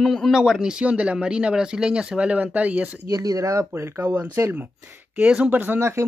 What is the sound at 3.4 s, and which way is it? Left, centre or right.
Speech, right.